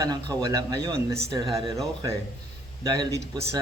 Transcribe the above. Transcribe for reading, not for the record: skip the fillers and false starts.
Ng kawala ngayon, Mr. Harry Roque. Dahil dito po sa